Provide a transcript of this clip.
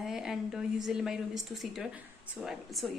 And usually my room is 2-seater, so I will show you.